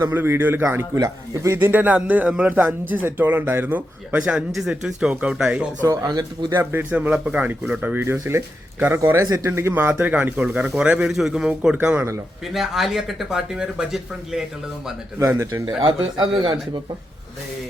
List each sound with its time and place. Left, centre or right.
0.1 s speech: right
1.5 s speech: right
5.8 s speech: right
6.5 s speech: right
8.0 s speech: right
9.2 s speech: right
9.5 s speech: right
9.9 s speech: centre
12.5 s speech: centre
15.8 s a man's voice: right